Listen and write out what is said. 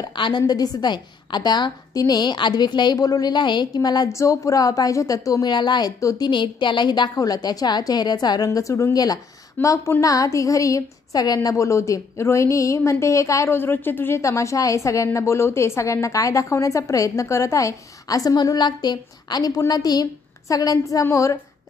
आनंद दिसत आहे. आता तिने आद्विकलाही बोलवलेलं आहे की मला जो पुरावा पाहिजे होता तो मिळाला आहे. तो तिने त्यालाही दाखवला, त्याच्या चेहऱ्याचा रंग चढून गेला. मग पुन्हा ती घरी सगळ्यांना बोलवते. रोहिणी म्हणते, हे काय रोज रोजचे तुझे तमाशा आहे, सगळ्यांना बोलवते, सगळ्यांना काय दाखवण्याचा प्रयत्न करत आहे असं म्हणू लागते. आणि पुन्हा ती सगळ्यांसमोर.